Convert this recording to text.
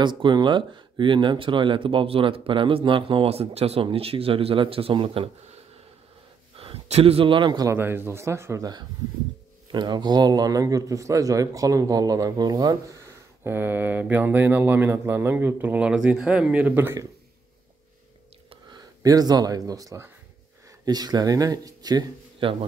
Yozib qo'yinglar. Bu yerni ham chiroylatib обзор etib beramiz. Narx navosi necha so'm, nechik jalyuzilar necha so'mligini. Televizorlar ham qoladi, aziz do'stlar, shu yerda. Mana g'ollarni ham ko'rib turibsizlar, ajoyib qalin g'ollardan qo'yilgan. Bu yoqda yana laminatlarni ham ko'rib turganlaringizdek, hamma yeri bir xil. Bir zal, aziz do'stlar. Eshiklari yana ikki.